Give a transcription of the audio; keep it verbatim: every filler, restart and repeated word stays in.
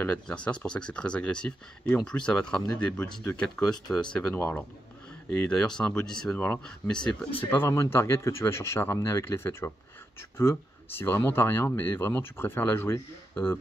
L'adversaire, c'est pour ça que c'est très agressif. Et en plus, ça va te ramener des bodies de quatre cost seven Warlord. Et d'ailleurs, c'est un body seven Warlord, mais c'est c'est pas vraiment une target que tu vas chercher à ramener avec l'effet, tu vois. Tu peux, si vraiment t'as rien, mais vraiment tu préfères la jouer euh,